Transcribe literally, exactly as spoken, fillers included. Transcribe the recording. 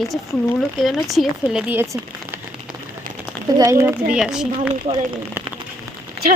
এই যে ফুলগুলো কে যেন ছিঁড়ে ফেলে দিয়েছে, তো যাই হোক দিয়ে আসি। ভালো করে।